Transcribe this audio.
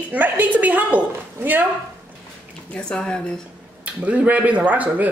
Might need to be humbled, you know? Guess I'll have this. But these red beans and rice are good.